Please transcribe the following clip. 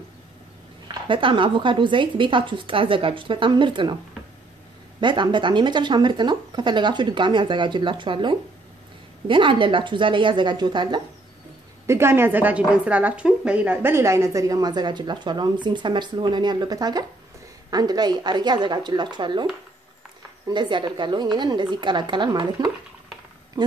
በጣም አቮካዶ ዘይት ቤታችሁ ውስጥ አዘጋጁት። በጣም ምርጥ ነው። በጣም በጣም የመጨረሻ ምርጥ ነው። ከፈለጋችሁ ድጋሚ አዘጋጅላችኋለሁ። ግን አለላችሁ፣ እዛ ላይ ያዘጋጀሁት አለ። ድጋሚ አዘጋጅልን ስላላችሁኝ በሌላ አይነት ዘዴ ደግሞ አዘጋጅላችኋለሁ። አሁን እዚህም summer ስለሆነ ነው ያለሁበት ሀገር አንድ ላይ አድርጌ አዘጋጅላችኋለሁ። እንደዚህ አደርጋለሁ። ይሄንን እንደዚህ ይቀላቀላል ማለት ነው።